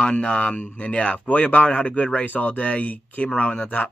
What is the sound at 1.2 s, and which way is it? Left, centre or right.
Speech, left.